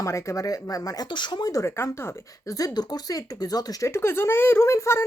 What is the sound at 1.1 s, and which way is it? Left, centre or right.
Speech, left.